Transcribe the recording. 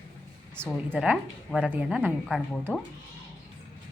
So ಇದರ ವರದಿಯನ್ನು ನಾವು ಕಾಣ್ಬೋದು.